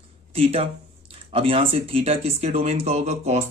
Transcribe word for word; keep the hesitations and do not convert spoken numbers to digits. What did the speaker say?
Theta. अब यहां से थीटा किसके डोमेन का होगा, कॉस।